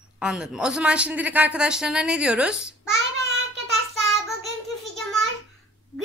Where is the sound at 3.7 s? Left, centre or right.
Centre.